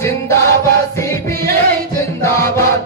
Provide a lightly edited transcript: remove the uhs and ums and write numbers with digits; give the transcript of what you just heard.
Zindabad CPI Zindabad.